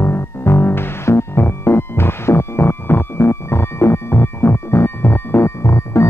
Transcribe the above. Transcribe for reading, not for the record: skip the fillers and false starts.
(no speech)